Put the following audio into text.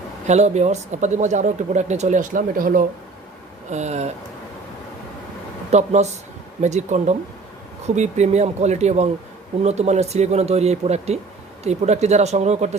Hello viewers, আপনাদের মাঝে আরও একটি প্রোডাক্ট নিয়ে চলে আসলাম। এটা হলো টপনস ম্যাজিক কন্ডম। খুবই প্রিমিয়াম কোয়ালিটি এবং উন্নত মানের সিলিকনে তৈরি এই প্রোডাক্টটি। তো এই প্রোডাক্টটি যারা সংগ্রহ করতে